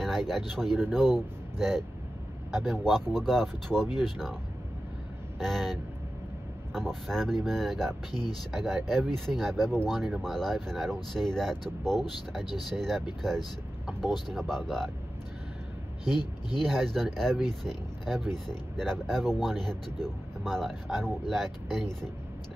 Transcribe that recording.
And I just want you to know that I've been walking with God for 12 years now. And I'm a family man. I got peace. I got everything I've ever wanted in my life. And I don't say that to boast. I just say that because I'm boasting about God. He has done everything, everything that I've ever wanted him to do in my life. I don't lack anything.